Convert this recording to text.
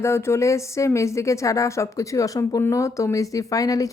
দাও চলে এসছে, মেজদিকে ছাড়া সব কিছুই অসম্পূর্ণ। তো মেজদি ফাইনালি।